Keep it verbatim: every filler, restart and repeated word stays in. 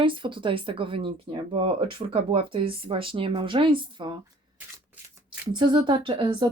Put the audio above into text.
Tutaj z tego wyniknie, bo czwórka buław to jest właśnie małżeństwo. Co z, z